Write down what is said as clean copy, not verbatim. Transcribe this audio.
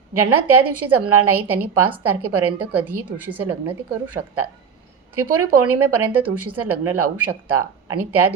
ज्यांना त्या दिवशी जमणार नाही त्यांनी 5 तारखेपर्यंत कधीही तुळशीचं लग्न ते करू शकतात. त्रिपुरी पौर्णिमेपर्यंत तुळशीचं लग्न लावू शकता आणि त्या.